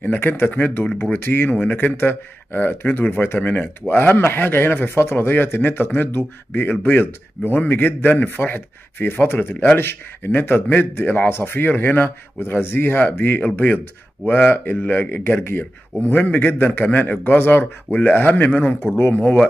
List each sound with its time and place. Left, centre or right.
0.0 s speech: left